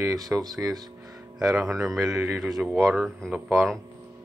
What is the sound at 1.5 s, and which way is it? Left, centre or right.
Speech, right.